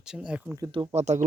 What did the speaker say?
এখন কিন্তু পাতাগুলো।